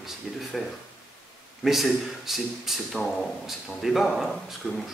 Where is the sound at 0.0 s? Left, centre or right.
Centre.